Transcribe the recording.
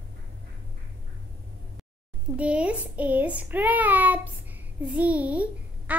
This is grapes. G.